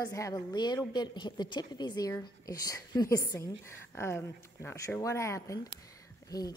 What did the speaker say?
Does have a little bit, the tip of his ear is missing. Not sure what happened. He